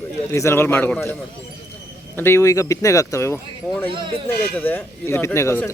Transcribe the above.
Reasonable ಮಾಡಿಕೊಡ್ತೀವಿ. ಅಂದರೆ ಇವು ಈಗ ಬಿತ್ತನೆಗೆ ಆಗ್ತವೆ ಇವು? ಹ್ಞೂ, ಇದು ಬಿತ್ತನೆಗೆ ಆಯ್ತದೆ. ಇದು ಬಿತ್ತನೆಗೆ ಆಗುತ್ತೆ.